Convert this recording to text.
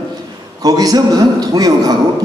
거기서 무슨 통역하고.